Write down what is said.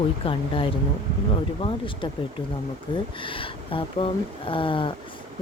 പോയി കണ്ടായിരുന്നു. ഒരുപാട് ഇഷ്ടപ്പെട്ടു നമുക്ക്. അപ്പം.